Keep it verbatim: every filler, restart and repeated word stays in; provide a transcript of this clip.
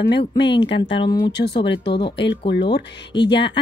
Me, me encantaron mucho, sobre todo el color, y ya.